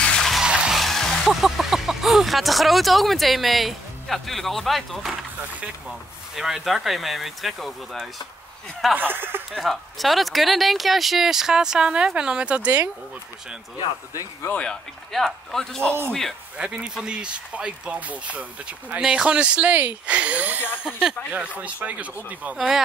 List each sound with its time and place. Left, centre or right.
0.0 s music: centre
0.4 s music: centre
0.7 s speech: centre
6.3 s speech: centre
8.9 s speech: right
9.5 s speech: centre
14.5 s speech: centre
15.1 s speech: centre
16.5 s speech: centre
18.9 s speech: centre
20.8 s speech: centre
21.5 s speech: right
22.6 s speech: centre